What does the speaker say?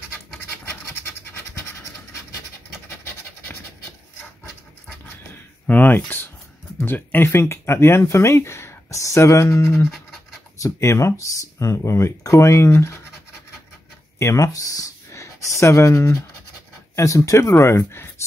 Right. Is there anything at the end for me? 7, some earmuffs. Wait, coin, earmuffs, 7, and some Toblerone.